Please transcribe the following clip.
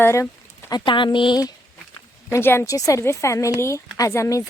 तर आता आम्ही म्हणजे आमची सर्व फॅमिली आज आम्ही.